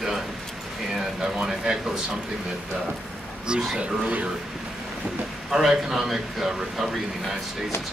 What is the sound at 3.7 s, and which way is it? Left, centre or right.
Speech, right.